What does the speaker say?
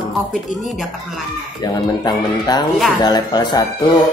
COVID ini dapat melandai. Jangan mentang-mentang sudah level 1.